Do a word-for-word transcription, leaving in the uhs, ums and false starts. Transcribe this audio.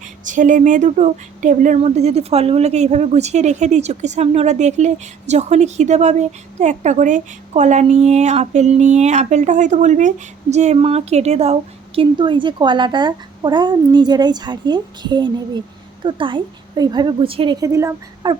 ছেলে মেয়ে দুটো টেবিলের মধ্যে যদি ফলগুলোকে এইভাবে গুছিয়ে রেখে দিই, চোখের সামনে ওরা দেখলে যখনই খিদে পাবে তো একটা করে কলা নিয়ে, আপেল নিয়ে, আপেলটা হয়তো বলবে যে মা কেটে দাও, কিন্তু এই যে কলাটা ওরা নিজেরাই ছাড়িয়ে খেয়ে নেবে। তো তাই ওইভাবে গুছিয়ে রেখে দিলাম। আর।